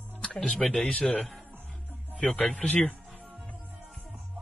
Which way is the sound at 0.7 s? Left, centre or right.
Left.